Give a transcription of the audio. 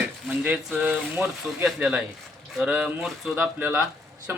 म्हणजेच मोरचूद घेतलेला आहे. तर मोरचूद आपल्याला 100.